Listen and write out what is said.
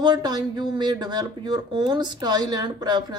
Over time, you may develop your own style and preference.